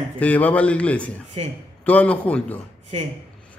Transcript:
Te llevaba a la iglesia. Sí. Todos los cultos. Sí.